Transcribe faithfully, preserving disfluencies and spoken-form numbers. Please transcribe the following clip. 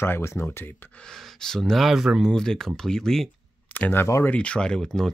Try it with no tape. So now I've removed it completely, and I've already tried it with no